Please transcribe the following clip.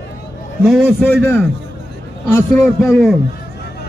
Novvosoydan Asror polvon.